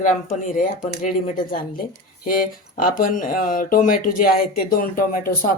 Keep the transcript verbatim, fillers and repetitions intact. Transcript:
ग्राम पनीर आहे, आपण रेडीमेडच आणले. हे आपण टोमॅटो जे आहेत ते दोन टोमॅटो साफ.